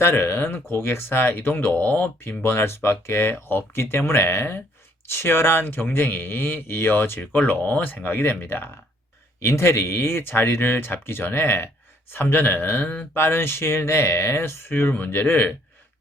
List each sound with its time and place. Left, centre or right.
0.0 s speech: left
2.4 s speech: left
7.2 s speech: left
9.4 s speech: left
13.1 s speech: left